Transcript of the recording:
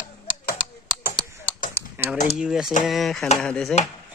हाम्रो युएस यहाँ खाना खाँदैछ।